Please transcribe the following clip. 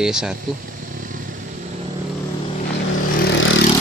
D1.